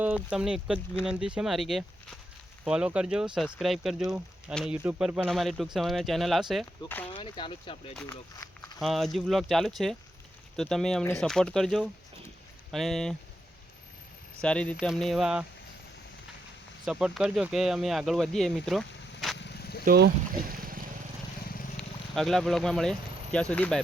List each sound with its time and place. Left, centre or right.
0.0 s speech: centre
7.2 s speech: centre
14.4 s speech: centre
16.8 s speech: centre
19.4 s vehicle: left
19.8 s boat: right
21.8 s speech: centre